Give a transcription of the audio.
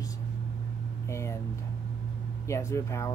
And yeah, Superpower.